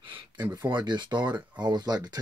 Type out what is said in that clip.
And before I get started, I always like to take